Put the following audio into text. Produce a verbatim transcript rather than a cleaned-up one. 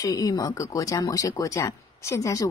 区域、某个国家、某些国家现在是。